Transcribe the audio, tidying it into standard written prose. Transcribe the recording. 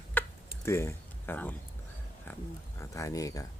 เตี้ยครับผม ครับท้ายนี้ก็